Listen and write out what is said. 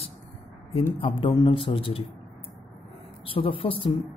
In abdominal surgery. So the first